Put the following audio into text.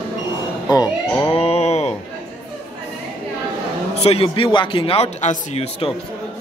Oh. So you'll be working out as you stop.